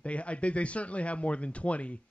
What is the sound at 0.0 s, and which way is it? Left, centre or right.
A man's voice, left.